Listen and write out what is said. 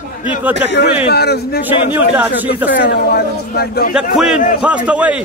Because the Queen, she knew that she's a sinner. The Queen passed away.